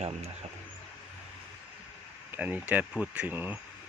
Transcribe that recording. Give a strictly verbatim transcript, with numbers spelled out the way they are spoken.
ธรรมนะครับ อันนี้จะพูดถึง